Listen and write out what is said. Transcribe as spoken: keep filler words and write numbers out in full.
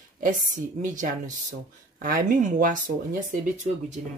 Asi me gya no so. Ah, me mmua so, ɛnyɛ sɛ ɛbɛtu agu gya no mu.